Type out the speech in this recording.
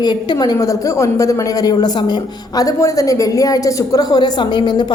8 മണി മുതൽക്ക് 9 മണി വരെയുള്ള സമയം. അതുപോലെ തന്നെ വെള്ളിയാഴ്ച ശുക്രഹോര സമയം എന്ന്